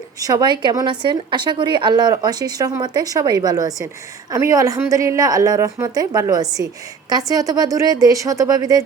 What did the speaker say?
সবাই কেমন আছেন? আশা করি আল্লাহর অশেষ রহমতে সবাই ভালো আছেন। আমিও আলহামদুলিল্লাহ আল্লাহর রহমতে ভালো আছি। কাছে অথবা দূরে, দেশ অথবা বিদেশ।